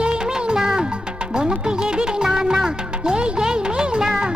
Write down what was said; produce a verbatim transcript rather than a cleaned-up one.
ஏய் மீனா, உனக்கு எதிரி நானா? ஏய் ஏய் மீனா.